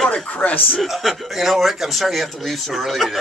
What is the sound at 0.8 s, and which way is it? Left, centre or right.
Speech, centre.